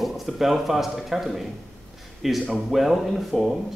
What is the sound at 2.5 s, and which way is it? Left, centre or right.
A man's voice, centre.